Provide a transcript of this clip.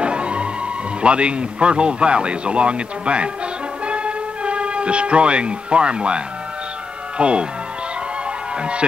Flooding fertile valleys along its banks, destroying farmlands, homes, and cities.